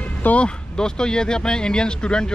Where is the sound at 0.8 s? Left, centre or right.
Centre.